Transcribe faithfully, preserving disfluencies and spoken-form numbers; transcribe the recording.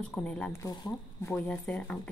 Con el antojo voy a hacer, aunque